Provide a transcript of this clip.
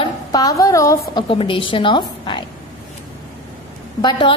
Power of accommodation of eye. But